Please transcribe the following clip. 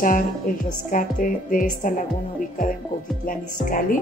El rescate de esta laguna ubicada en Cuautitlán Izcalli.